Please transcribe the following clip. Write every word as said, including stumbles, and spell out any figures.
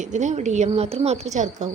ഇതിന് D M water മാത്രമേ ചേർക്കാവൂ.